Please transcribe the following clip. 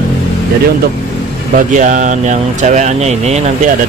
Jadi untuk bagian yang cewekannya ini nanti ada.